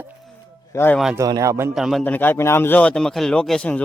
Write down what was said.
કાંઈ વાંધો નહીં. આ બંતણ બંતણ કાપીને આમ જોવો તમે ખાલી લોકેશન.